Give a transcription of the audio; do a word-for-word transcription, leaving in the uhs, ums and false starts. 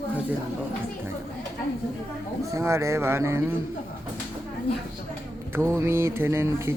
커지는 것 같아요. 생활에 많은 도움이 되는.